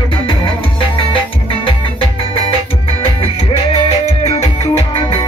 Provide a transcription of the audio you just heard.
O cheiro do suor.